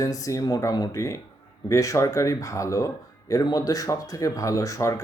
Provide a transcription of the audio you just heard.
Agency মোটামুটি, বেসরকারি ভালো, এর মধ্যে সবথেকে ভালো সরকারি।